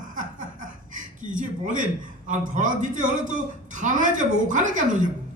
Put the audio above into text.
কি যে বলেন, আর ধরা দিতে হলে তো থানায় যাব, ওখানে কেন যাব?